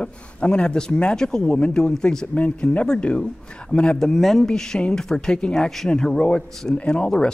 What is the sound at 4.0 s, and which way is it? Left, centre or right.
A man's voice, centre.